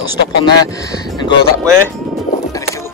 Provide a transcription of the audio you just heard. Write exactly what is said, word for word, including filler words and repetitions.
Stop on there and go that way. And if you look